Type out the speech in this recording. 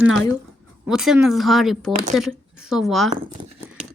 Знаю. Оце в нас Гаррі Поттер, сова.